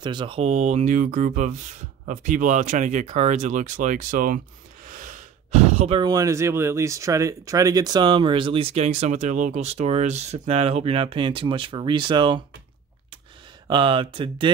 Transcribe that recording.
There's a whole new group of people out trying to get cards, it looks like. So hope everyone is able to at least try to get some, or is at least getting some at their local stores. If not, I hope you're not paying too much for resale. Today